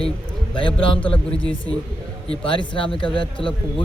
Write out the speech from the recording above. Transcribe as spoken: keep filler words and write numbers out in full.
భయభ్రాంతులకు గురి చేసి ఈ పారిశ్రామికవేత్తలకు.